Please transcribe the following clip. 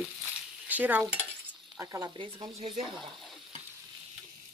Tirar a calabresa e vamos reservar.